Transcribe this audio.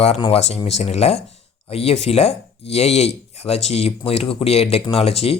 சாதாரண washing machine இல்லை, ஐஎஃப்பியில் AI, அதாச்சும் இப்போ இருக்கக்கூடிய டெக்னாலஜி.